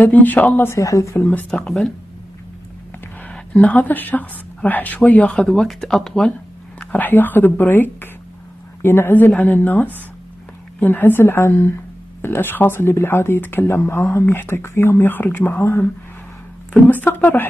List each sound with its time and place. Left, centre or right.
0.0 s speech: left
0.7 s speech: left
1.5 s speech: centre
3.3 s a woman's voice: left
6.8 s speech: left
16.7 s speech: left